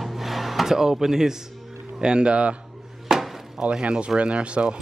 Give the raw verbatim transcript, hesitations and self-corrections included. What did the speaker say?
To open these, and uh, all the handles were in there, so.